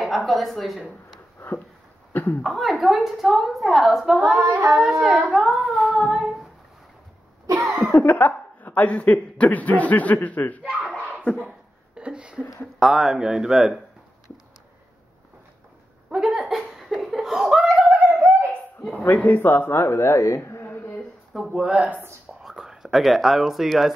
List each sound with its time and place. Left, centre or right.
0.0 s a woman's voice: centre
2.4 s a woman's voice: centre
4.4 s singing: right
4.6 s a woman's voice: centre
7.4 s cough: right
8.0 s a woman's voice: left
11.9 s speech: centre
12.7 s speech: centre
16.1 s a sound: centre
16.7 s laughter: centre
17.8 s a sound: right
18.8 s a sound: centre
19.0 s speech: left
21.5 s speech: centre